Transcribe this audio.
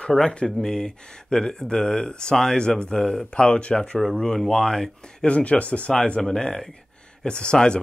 Corrected me that the size of the pouch after a Roux-en-Y isn't just the size of an egg, it's the size of